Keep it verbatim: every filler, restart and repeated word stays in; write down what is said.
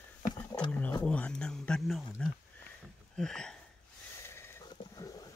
Tôi là ô năng bắt nổ nữa.